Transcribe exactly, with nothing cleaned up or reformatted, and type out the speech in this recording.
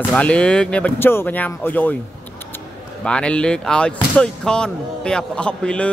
សវ៉ាលើកនេះបញ្ជើកញ្ញាំអូយយបាទនេះលើកឲ្យសុយខនផ្ទះប្រអប់ពីលើ។